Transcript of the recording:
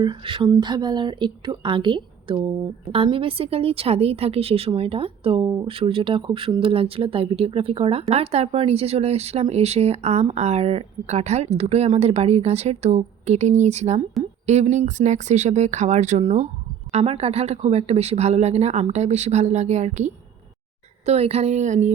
সন্ধ্যাবেলার একটু আগে। তো আমি বেসিক্যালি ছাদেই থাকি সে সময়টা, তো সূর্যটা খুব সুন্দর লাগছিল, তাই ভিডিওগ্রাফি করা। আর তারপর নিচে চলে এসেছিলাম, এসে আম আর কাঁঠাল দুটোই আমাদের বাড়ির গাছের, তো কেটে নিয়েছিলাম ইভিনিং স্ন্যাক্স হিসেবে খাওয়ার জন্য। আমার কাঁঠালটা খুব একটা বেশি ভালো লাগে না, আমটাই বেশি ভালো লাগে আর কি। তো এখানে নিয়ে।